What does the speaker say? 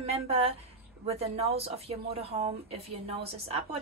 Remember, with the nose of your motorhome, if your nose is up or